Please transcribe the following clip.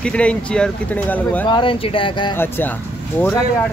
कितने इंची और कितने का लगवाया? 12 इंची डेक है। अच्छा, और 8.5।